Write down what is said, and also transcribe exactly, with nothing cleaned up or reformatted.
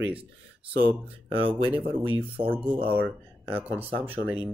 So uh, whenever we forgo our uh, consumption and